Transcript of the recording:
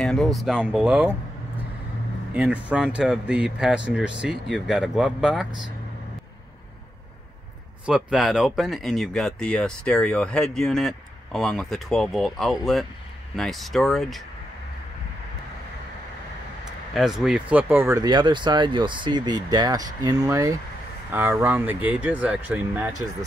Handles down below. In front of the passenger seat, you've got a glove box. Flip that open and you've got the stereo head unit along with the 12-volt outlet. Nice storage. As we flip over to the other side, you'll see the dash inlay around the gauges actually matches the